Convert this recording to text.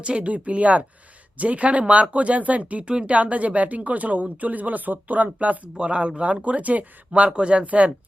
এই দুই প্লেয়ার। যেখানে মার্কো জ্যানসেন টি-20 আন্দাজে ব্যাটিং করেছিল 39 বলে 70 run plus run করেছে মার্কো জ্যানসেন।